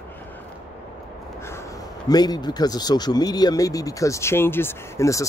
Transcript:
Maybe because of social media, maybe because changes in the